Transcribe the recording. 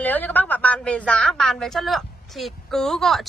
Nếu như các bác mà bàn về giá, bàn về chất lượng thì cứ gọi.